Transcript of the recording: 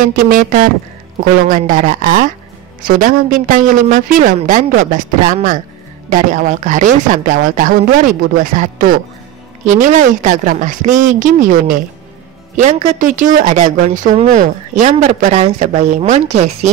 cm, golongan darah A, sudah membintangi 5 film dan 12 drama dari awal karir sampai awal tahun 2021. Inilah Instagram asli Kim Yoon. Yang ketujuh ada Gon Sung-woo yang berperan sebagai Mon Chesi.